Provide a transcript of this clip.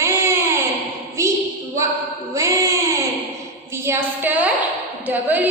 Van. V, van. V after W.